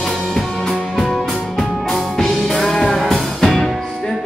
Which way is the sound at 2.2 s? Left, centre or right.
Centre.